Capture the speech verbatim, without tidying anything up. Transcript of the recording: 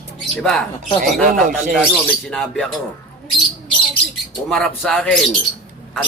Di ba? Kung natatandaan mo, may sinabi ako. Umarap sa akin.